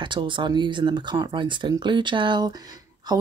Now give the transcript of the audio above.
Petals on using the Markartt Rhinestone Glue Gel.